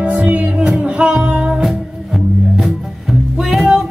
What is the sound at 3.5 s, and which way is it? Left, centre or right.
Music, centre.